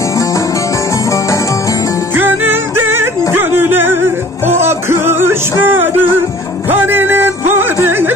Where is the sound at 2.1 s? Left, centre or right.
Right.